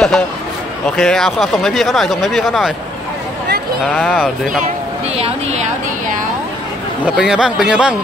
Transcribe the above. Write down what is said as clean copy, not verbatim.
โอเคเอาส่งให้พี่เขาหน่อยส่งให้พี่เขาหน่อย อ้าวดีครับ เดี๋ยว เป็นไงบ้างเป็นไงบ้าง